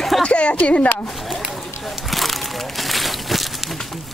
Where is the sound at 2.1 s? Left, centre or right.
Centre.